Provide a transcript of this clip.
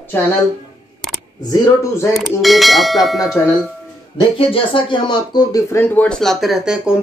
Channel 0 to Z English, आपका अपना channel. देखिए, जैसा कि हम आपको डिफरेंट वर्ड्स लाते रहते हैं।